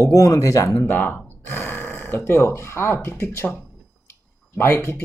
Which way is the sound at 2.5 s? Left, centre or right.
Left.